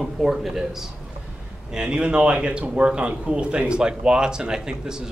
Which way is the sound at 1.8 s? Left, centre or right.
Right.